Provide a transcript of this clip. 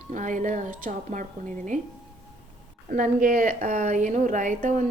ಎಲ್ಲ ಚಾಪ್ ಮಾಡ್ಕೊಂಡಿದ್ದೀನಿ. ನನಗೆ ಏನು ರಾಯ್ತ ಒಂದು.